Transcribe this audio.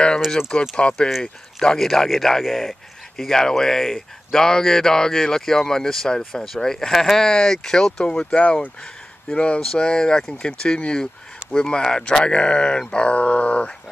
At him, he's a good puppy. Doggy, doggy, doggy. He got away. Doggy, doggy. Lucky I'm on this side of the fence, right? I killed him with that one. You know what I'm saying? I can continue with my dragon. Brrr.